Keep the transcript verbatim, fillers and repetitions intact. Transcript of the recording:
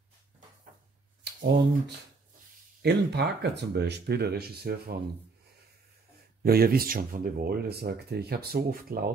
Und Alan Parker zum Beispiel, der Regisseur von, ja, ihr wisst schon, von The Wall, der sagte, ich habe so oft laut